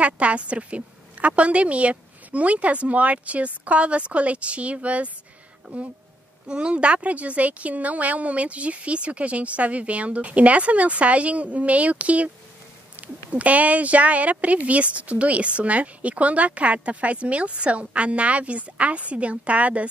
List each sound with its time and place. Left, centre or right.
0.0 s speech: right
6.4 s speech: centre